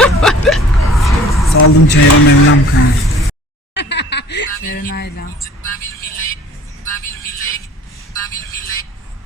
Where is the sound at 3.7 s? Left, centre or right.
Left.